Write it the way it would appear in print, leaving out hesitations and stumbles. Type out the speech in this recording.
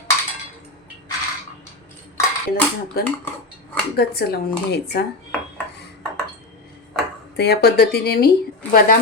याला झाकण गच्च लावून घ्यायचा. तर या पद्धतीने मी बदाम.